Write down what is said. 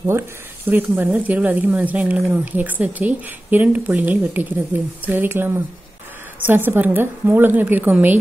4 இப்படி இருக்கும் பாருங்கள். 0 அதிகமாக இருந்துச்சுன்னா என்ன எழுதணும்? எக்ஸ் அச்சை இரண்டு புள்ளிகள் வெட்டுகிறது. ஸோ எழுதிக்கலாமா? ஸோ ஆன்சர் பாருங்கள். மூலங்கள் எப்படி இருக்கும்? மெய்.